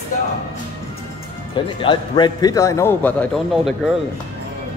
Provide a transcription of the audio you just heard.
Brad Pitt I know, but I don't know the girl.